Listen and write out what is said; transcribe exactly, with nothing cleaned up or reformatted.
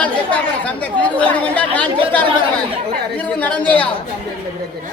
சந்தை தீர்வு வேணுமென்றால் நான் செத்தாலும் பரவாயில்லை, தீர்வு நடந்தே ஆகும். பிரச்சனை.